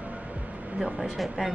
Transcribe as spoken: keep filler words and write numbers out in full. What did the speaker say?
เดี๋ยวค่อยใช้แปรง